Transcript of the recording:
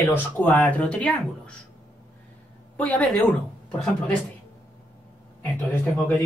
Los cuatro triángulos. Voy a ver de uno, por ejemplo, de este. Entonces tengo que